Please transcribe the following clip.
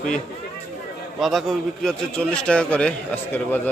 বাঁধাকপি বিক্রি হচ্ছে 40 টাকা করে আজকের বাজার।